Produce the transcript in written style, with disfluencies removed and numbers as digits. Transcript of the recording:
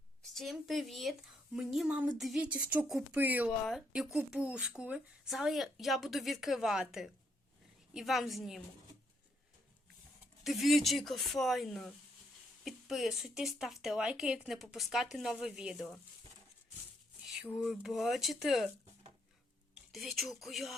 Всім привіт! Мені мама, дивіться, що купила. Яку пушку. Зараз я буду відкривати. І вам зніму. Дивіться, яка файна. Підписуйтесь, ставте лайки, як не пропускати нове відео. Що, бачите? Дивіться, яку я.